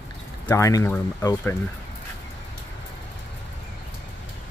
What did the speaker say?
Dining room open.